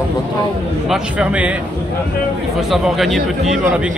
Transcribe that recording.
Match fermé, il faut savoir gagner petit, mais on a bien